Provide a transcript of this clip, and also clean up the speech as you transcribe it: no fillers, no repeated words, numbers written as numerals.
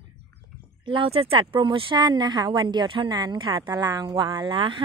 เราจะจัดโปรโมชั่นนะคะ วันเดียวเท่านั้นค่ะ ตารางวาละ